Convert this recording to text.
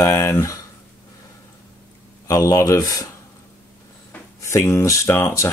Then a lot of things start to